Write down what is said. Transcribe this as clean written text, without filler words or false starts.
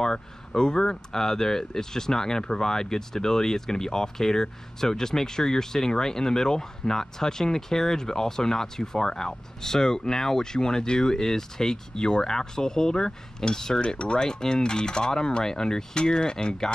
Over, it's just not going to provide good stability. It's going to be off cater. So just make sure you're sitting right in the middle, not touching the carriage, but also not too far out. So now what you want to do is take your axle holder, insert it right in the bottom, right under here, and guide